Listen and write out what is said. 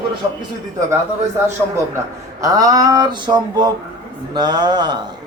করে সবকিছুই দিতে হবে, আদারওয়াইজ আর সম্ভব না, আর সম্ভব না।